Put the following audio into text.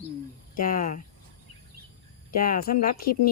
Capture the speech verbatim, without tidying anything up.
จ้า จ้าสำหรับคลิปนี้